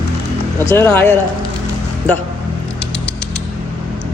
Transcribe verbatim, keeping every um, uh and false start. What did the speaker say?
അച്ഛനൊരു ഹായ് തരാ. ഇതാ.